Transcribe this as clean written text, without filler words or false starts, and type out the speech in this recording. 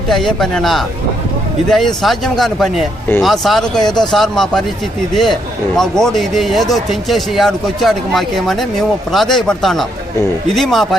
అయ్యే పనేనా? ఇది అయ్యే సాధ్యం కాని పని. ఆ సారుకు ఏదో సార్ మా పరిస్థితి ఇది, మా గోడు ఇది, ఏదో తెంచేసి ఆడికి వచ్చి ఆడికి మాకేమని మేము ప్రాధేయపడతాం. ఇది మా.